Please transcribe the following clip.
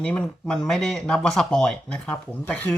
นี้มันไม่ได้นับว่า spoil นะครับผมแต่คือ